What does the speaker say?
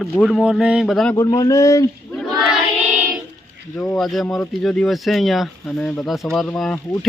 Good morning બધાને, good morning. જો આજે અમારો ત્રીજો દિવસ છે અહીંયા અને બધા સવારમાં ઉઠી.